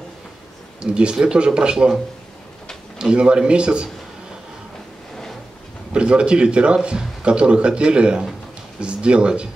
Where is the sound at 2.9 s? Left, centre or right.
Right.